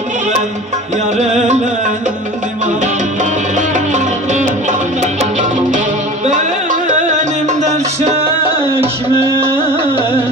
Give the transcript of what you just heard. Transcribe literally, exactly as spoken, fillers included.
Ben yar elendim. Benim dert çekmeye.